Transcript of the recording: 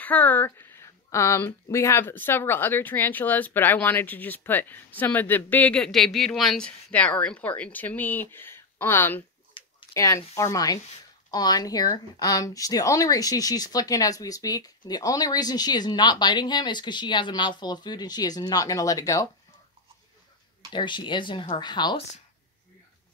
Her. We have several other tarantulas, but I wanted to just put some of the big debuted ones that are important to me, and are mine on here. The only reason she's flicking as we speak. The only reason she is not biting him is because she has a mouthful of food and she is not going to let it go. There she is in her house.